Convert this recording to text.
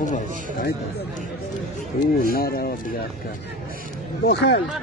او نرا دیگه. داخل.